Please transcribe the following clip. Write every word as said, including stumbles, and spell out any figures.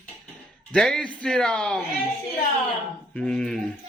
Jai Sriram. Sriram. Um.